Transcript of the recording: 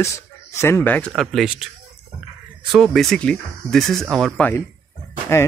Sandbags are placed. So basically this is our pile, and